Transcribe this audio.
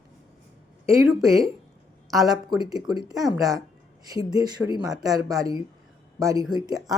এইরূপে আলাপ করিতে করিতে আমরা সিদ্ধেশ্বরী মাতার বাড়ি হইতে।